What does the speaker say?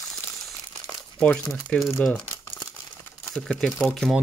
Почнахте да цъкате покемон.